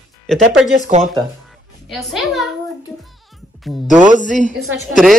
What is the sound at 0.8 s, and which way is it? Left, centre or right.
Speech, right.